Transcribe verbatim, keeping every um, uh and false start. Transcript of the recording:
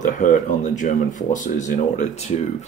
The hurt on the German forces in order to